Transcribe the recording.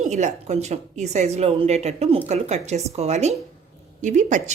ఇలా కొంచెం ఈ సైజులో ఉండేటట్టు ముక్కలు కట్ చేసుకోవాలి. ఇవి పచ్చి.